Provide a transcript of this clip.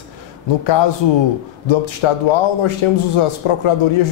No caso do âmbito estadual, nós temos as procuradorias.